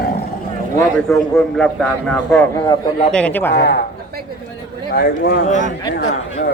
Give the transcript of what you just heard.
งัวไปส่งเพิ่มรับตามนาคอกนะครับสำหรับ ได้กันจักบาทครับ ไปงัวในห้างนะ